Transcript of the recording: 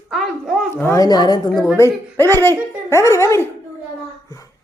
അതിന് ആരെയും തിന്നു പോ. വരി വരി വരി വരി വരി വരി വരി.